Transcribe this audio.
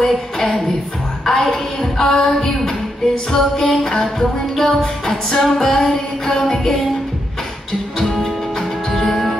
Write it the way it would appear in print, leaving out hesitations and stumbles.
And before I even argue, it is looking out the window at somebody coming in. Do, do, do, do, do.